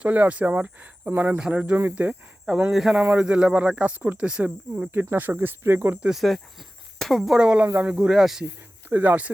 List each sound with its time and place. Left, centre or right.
0.0 s speech: right
2.7 s speech: centre
4.8 s speech: right
6.0 s speech: centre
7.9 s speech: centre
8.9 s speech: right